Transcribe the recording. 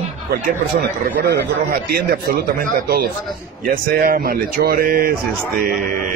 Cualquier persona, te recuerda, la Cruz Roja atiende absolutamente a todos, ya sea malhechores,